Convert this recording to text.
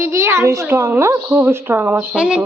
খুবই স্ট্রং না, খুব স্ট্রং আমার সন্টু।